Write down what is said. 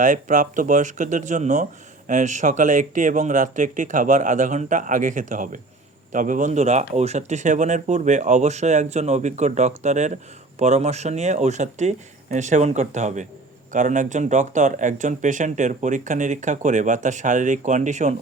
প্রাপ্তবয়স্কদের জন্য সকালে একটি এবং রাত্রে একটি খাবার আধা ঘন্টা আগে খেতে হবে। তবে বন্ধুরা, ঔষধটি সেবনের পূর্বে অবশ্যই একজন অভিজ্ঞ ডক্টরের পরামর্শ নিয়ে ঔষধটি সেবন করতে হবে। কারণ একজন ডক্টর একজন পেশেন্টের পরীক্ষা নিরীক্ষা করে বা তার শারীরিক কন্ডিশন।